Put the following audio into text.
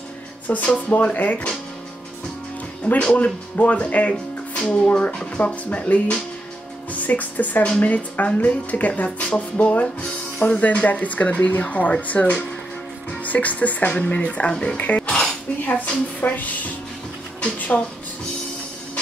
So soft boiled egg. And we'll only boil the egg for approximately 6 to 7 minutes only to get that soft boil. Other than that, it's going to be hard. So 6 to 7 minutes only, okay? We have some fresh chopped.